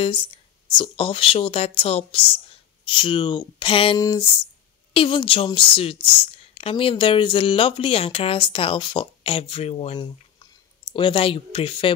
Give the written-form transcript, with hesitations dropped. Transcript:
To off-shoulder tops, to pants, even jumpsuits. I mean, there is a lovely Ankara style for everyone. Whether you prefer